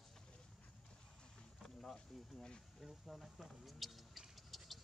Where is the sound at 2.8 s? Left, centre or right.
Centre.